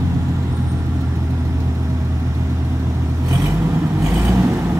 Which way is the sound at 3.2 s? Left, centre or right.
Right.